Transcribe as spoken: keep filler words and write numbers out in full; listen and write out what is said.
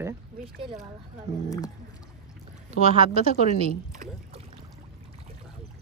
বৃষ্টি হলে ভালো লাগে। তোমার হাত ব্যথা করেনি?